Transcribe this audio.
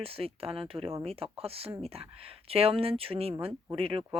수 있다는 두려움이 더 컸습니다. 죄 없는 주님은 우리를